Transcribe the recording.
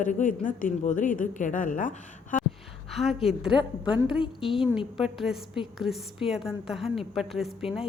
ಇದನ್ನ ತಿನ್ಬೋದು ರೀ, ಇದು ಕೆಡಲ್ಲ. ಹಾಗಿದ್ರೆ ಬನ್ನಿರಿ, ಈ ನಿಪ್ಪಟ್ಟು ರೆಸಿಪಿ, ಕ್ರಿಸ್ಪಿ ಆದಂತಹ ನಿಪ್ಪಟ್ಟು ರೆಸಿಪಿನ.